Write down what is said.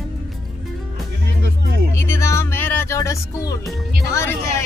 இதுதான் மேராஜோட ஸ்கூல். பாருங்க.